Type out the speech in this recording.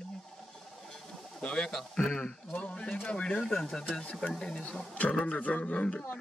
जाऊया का? हो, ते का व्हिडिओ त्यांचा ते कंटिन्यूस. चालून दे, चालून जाऊन दे.